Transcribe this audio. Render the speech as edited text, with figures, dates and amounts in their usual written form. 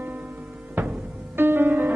(no speech)